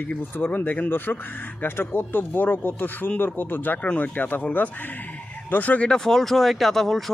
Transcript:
ঠিকই বুঝতে পারবেন। দেখেন দর্শক, গাছটা কত বড়, কত সুন্দর, কত জাকড়ানো একটি আতা ফল গাছ। দর্শক, এটা ফল সহ একটি আতা ফল।